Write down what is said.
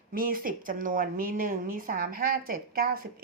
มี 10จำนวน มี 1 มี 3 5 7 9